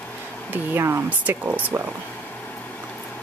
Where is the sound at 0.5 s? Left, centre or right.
Right.